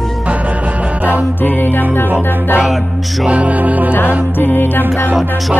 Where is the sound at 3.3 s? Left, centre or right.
Right.